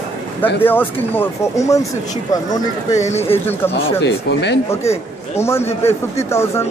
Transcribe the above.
That they are asking more. For women it's cheaper. No need to pay any agent commissions. Okay. For men? Okay. Women you pay 50,000.